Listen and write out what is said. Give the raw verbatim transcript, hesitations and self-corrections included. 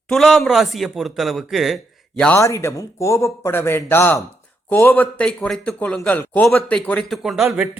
துலாம் ராசியை பொறுத்தளவுக்கு யாரிடமும் கோபப்பட வேண்டாம். கோபத்தை குறைத்துக் கொள்ளுங்கள். கோபத்தை குறைத்துக் கொண்டால் வெற்றி.